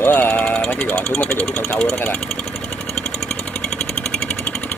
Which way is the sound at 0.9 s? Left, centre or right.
Centre.